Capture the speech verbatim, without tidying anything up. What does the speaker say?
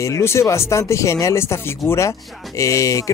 Luce bastante genial esta figura. Eh, creo